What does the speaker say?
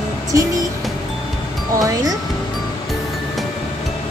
Chili oil.